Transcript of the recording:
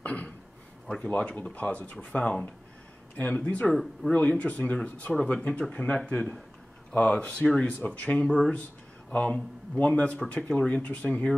archaeological deposits were found. And these are really interesting. There's sort of an interconnected series of chambers. One that's particularly interesting here.